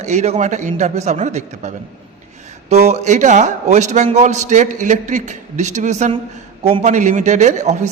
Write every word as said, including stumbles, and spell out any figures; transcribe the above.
এইরকম একটা ইন্টারফেস আপনারা দেখতে পাবেন। তো এইটা West Bengal State Electric Distribution Company লিমিটেডের অফিস।